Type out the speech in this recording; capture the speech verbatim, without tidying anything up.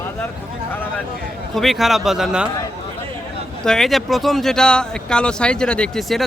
খুবই খারাপ বাজার না? তো এই যে প্রথম যেটা কালো সাইজ যেটা দেখতেছি, এটা।